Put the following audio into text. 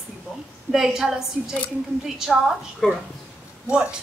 People. They tell us you've taken complete charge. Correct. What?